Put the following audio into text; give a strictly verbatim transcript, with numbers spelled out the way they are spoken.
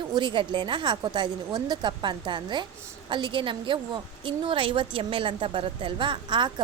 ಹುರಿಗಡಲೆನ ಹಾಕೋತಾ ಇದ್ದೀನಿ. ಒಂದು ಕಪ್ ಅಂತ ಅಂದರೆ ಅಲ್ಲಿಗೆ ನಮಗೆ ಇನ್ನೂರೈವತ್ತು ಎಮ್ ಎಲ್ ಅಂತ ಬರುತ್ತೆ ಅಲ್ವಾ, ಆ ಕಪ್.